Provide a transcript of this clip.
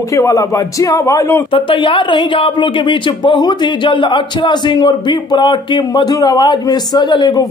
होखे वाला बा। जी हाँ भाई लोग, तो तैयार रही जा आप लोग के बीच बहुत ही जल्द अक्षरा सिंह और बी प्राक के मधुर आवाज में सजल एगो।